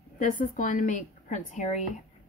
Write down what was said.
This is going to make Prince Harry